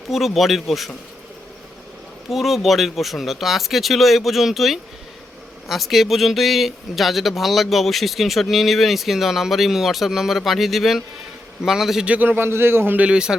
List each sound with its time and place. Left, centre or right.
0.1 s speech: centre
2.3 s speech: centre
12.0 s speech: centre
13.1 s a man's voice: centre